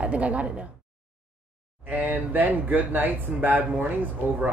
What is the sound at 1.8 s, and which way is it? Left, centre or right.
Speech, right.